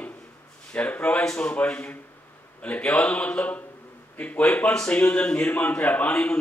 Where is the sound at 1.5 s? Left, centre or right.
Left.